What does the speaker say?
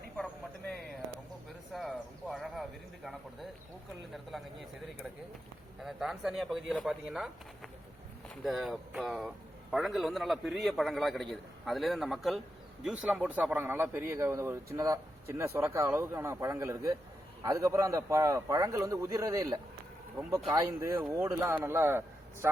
பரப்பு மட்டுமே ரொம்ப பெருசா ரொம்ப அழகா விரிந்து காணப்படுது. பூக்கள் இந்த இடத்துல அங்கங்கேயும் சிதறி கிடக்கு. அந்த தான்சானியா பகுதியில் பார்த்தீங்கன்னா இந்த பழங்கள் வந்து நல்லா பெரிய பழங்களா கிடைக்குது. அதுலேருந்து இந்த மக்கள் ஜூஸ்லாம் போட்டு சாப்பிட்றாங்க. நல்லா பெரிய ஒரு சின்னதா சின்ன சுரக்கா அளவுக்கான பழங்கள் இருக்கு. அதுக்கப்புறம் அந்த பழங்கள் வந்து உதிர்றதே இல்லை. ரொம்ப காய்ந்து ஓடுலாம் நல்லா.